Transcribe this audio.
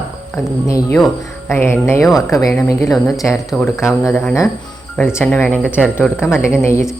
നെയ്യോ എണ്ണയോ ഒക്കെ വേണമെങ്കിൽ ഒന്ന് ചേർത്ത് കൊടുക്കാവുന്നതാണ്. വെളിച്ചെണ്ണ വേണമെങ്കിൽ ചേർത്ത് കൊടുക്കാം, അല്ലെങ്കിൽ നെയ്യ്.